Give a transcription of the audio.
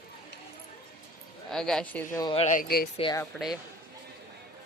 અગાશી જો વળાઈ ગઈ છે આપણે.